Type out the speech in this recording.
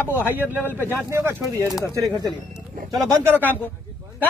Higher level पे जांच नहीं होगा, छोड़ दीजिए साहब, चलिए घर चलिए, चलो बंद करो काम को।